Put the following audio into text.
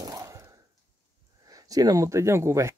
Siinä on muuten jonkun.